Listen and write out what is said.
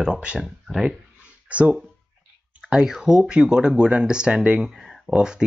Option, right? So I hope you got a good understanding of the